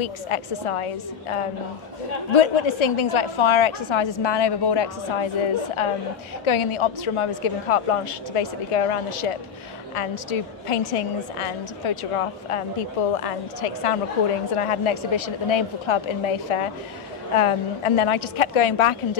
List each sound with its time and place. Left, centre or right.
0.0 s a woman's voice: left